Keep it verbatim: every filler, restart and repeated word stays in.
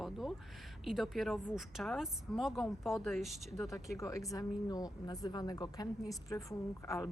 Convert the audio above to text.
I dopiero wówczas mogą podejść do takiego egzaminu nazywanego Kenntnisprüfung.